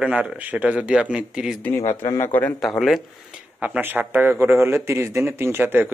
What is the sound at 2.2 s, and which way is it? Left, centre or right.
Speech, left.